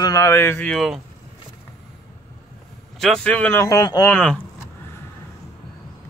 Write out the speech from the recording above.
Matter if you just even a homeowner.